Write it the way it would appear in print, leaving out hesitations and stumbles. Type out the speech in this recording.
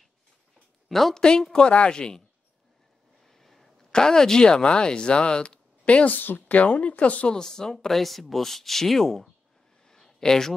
Não tem coragem. Cada dia mais, penso que a única solução para esse Bostil é